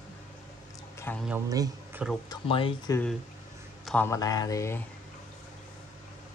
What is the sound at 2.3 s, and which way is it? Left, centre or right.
Speech, left.